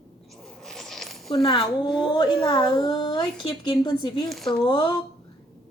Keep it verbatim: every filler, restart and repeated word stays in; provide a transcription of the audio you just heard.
คุณน่ะโอ้อีหล่าเอ้ยคลิปกินเพิ่นสิวิวตก